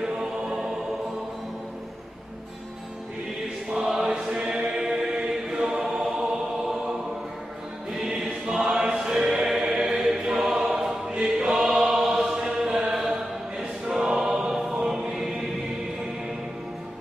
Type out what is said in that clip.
He's my Savior. He's my Savior, because He left His throne for me.